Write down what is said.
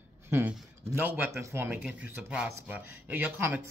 No weapon formed against you to prosper. Your karmic.